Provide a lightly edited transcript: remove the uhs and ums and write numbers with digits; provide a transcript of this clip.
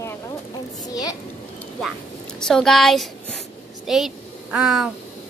Channel and see it. Yeah. So guys, stay.